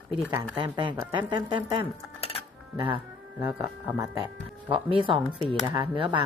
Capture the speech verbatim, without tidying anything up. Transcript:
วิธีการแต้มแป้งก็แต้มแต้มแต้มแต้ม นะคะ แล้วก็เอามาแตะเพราะมีสองสีนะคะ เนื้อบาง